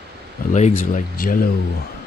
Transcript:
My legs are like jello.